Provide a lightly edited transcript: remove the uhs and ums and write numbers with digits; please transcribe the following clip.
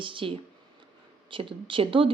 Чи до.